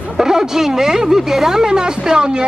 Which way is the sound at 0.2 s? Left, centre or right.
Centre.